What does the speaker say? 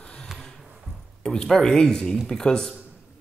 It was very easy because